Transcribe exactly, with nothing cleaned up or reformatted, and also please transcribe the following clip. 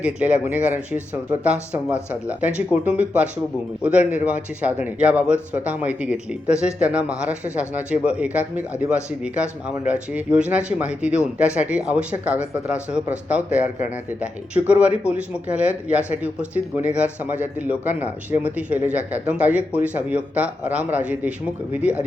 घेतलेल्या गुन्हेगारांशी स्वतः संवाद साधला. त्यांची कौटुंबिक पार्श्वभूमी, उदरनिर्वाहाची साधने याबाबत स्वतः माहिती घेतली. तसेच त्यांना महाराष्ट्र शासनाचे व एकात्मिक आदिवासी विकास महामंडळाची योजनाची माहिती देऊन त्यासाठी आवश्यक कागदपत्रासह प्रस्ताव तयार करण्यात येत आहे. शुक्रवारी पोलीस मुख्यालयात यासाठी उपस्थित गुन्हेगार समाजातील लोकांना श्रीमती शैलजा ख्यातम, सहाय्यक पोलीस अभियोक्ता रामराजे देशमुख, विधी.